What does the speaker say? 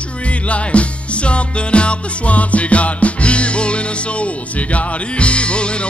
Street life, something out the swamp. She got evil in her soul, she got evil in her.